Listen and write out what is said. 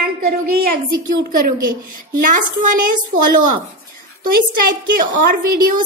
करोगे या एग्जीक्यूट करोगे। Last one is follow up. तो इस टाइप के और वीडियोस।